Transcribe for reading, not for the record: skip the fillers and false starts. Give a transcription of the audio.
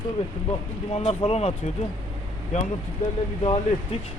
Ettim, baktım dumanlar falan atıyordu. Yangın tüplerle müdahale ettik.